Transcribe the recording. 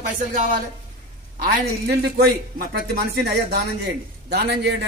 పైసలు కావాలి. ఆయన ఇల్లు పోయి ప్రతి మనిషిని అయ్యా దానం చేయండి, దానం చేయండి.